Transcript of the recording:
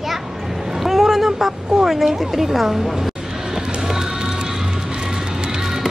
Ang mura ng popcorn, 93 lang.